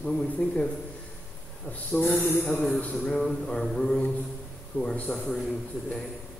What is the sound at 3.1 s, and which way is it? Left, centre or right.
Speech, centre.